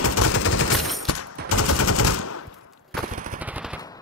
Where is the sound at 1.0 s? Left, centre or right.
Left.